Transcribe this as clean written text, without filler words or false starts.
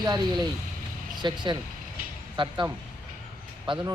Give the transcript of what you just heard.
அதிகாரிகளை செக்ஷன் சட்டம் 11.